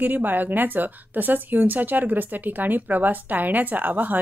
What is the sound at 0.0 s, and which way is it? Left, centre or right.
A woman's voice, right.